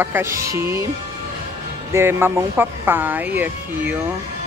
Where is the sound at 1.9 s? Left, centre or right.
Centre.